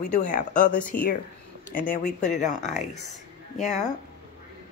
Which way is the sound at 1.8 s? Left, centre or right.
Left.